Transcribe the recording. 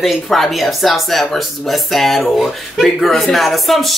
They probably have South Side versus West Side or Big Girls Matter, some